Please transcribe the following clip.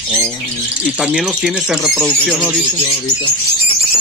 Oh, ¿y también los tienes en reproducción ahorita? Ahorita.